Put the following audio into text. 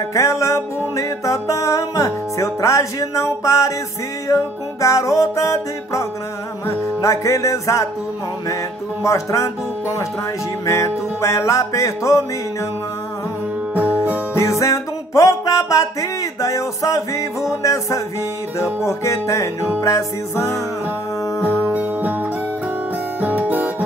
Aquela bonita dama, seu traje não parecia com garota de programa. Naquele exato momento, mostrando o constrangimento, ela apertou minha mão, dizendo um pouco abatida: eu só vivo nessa vida porque tenho precisão.